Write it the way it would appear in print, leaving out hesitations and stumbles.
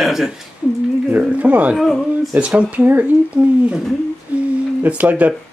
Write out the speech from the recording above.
Here, come on. It's come here, eat me. It's like that.